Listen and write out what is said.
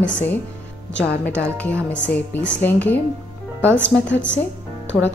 इसे जार में डाल के हम इसे पीस लेंगे पल्स मेथड से। थोड़ा।